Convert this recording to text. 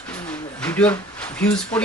ভিডিওর ভিউজ।